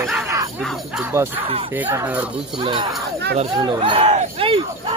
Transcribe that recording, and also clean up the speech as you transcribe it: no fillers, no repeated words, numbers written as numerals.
దుబ్బాసుకి Shekhar Nagar bulls ప్రదర్శనలో ఉన్నాయి.